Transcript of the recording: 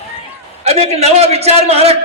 आम्ही एक नवा विचार महाराष्ट्र.